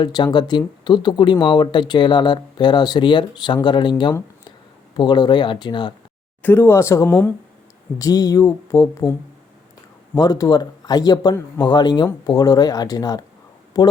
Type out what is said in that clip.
சங்கத்தின் தூத்துக்குடி மாவட்ட செயலாளர் பேராசிரியர் சங்கரலிங்கம் புகழுரை ஆற்றினார். திருவாசகமும் ஜி.யு. போப்பும் மருத்துவர் ஐயப்பன் மகாலிங்கம் புகழுரை ஆற்றினார்.